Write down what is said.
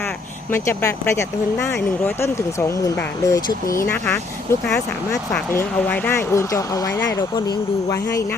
มันจะประหยัดเงินได้ 100 ต้นถึง 20,000 บาทเลยชุดนี้นะคะ ลูกค้าสามารถฝากเลี้ยงเอาไว้ได้โอนจองเอาไว้ได้เราก็เลี้ยงดูไว้ให้นะ